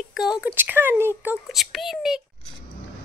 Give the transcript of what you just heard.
को, कुछ खाने को, कुछ पीने।